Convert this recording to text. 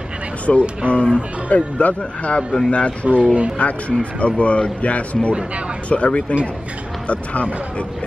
So it doesn't have the natural actions of a gas motor. So everything's atomic.